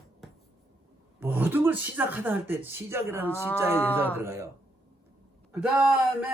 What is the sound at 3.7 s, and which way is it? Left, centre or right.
Speech, centre.